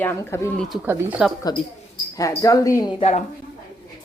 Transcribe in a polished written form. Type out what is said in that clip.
আম খাবি, লিচু খাবি, সব খাবি। হ্যাঁ, জল দিইনি, দাঁড়াও।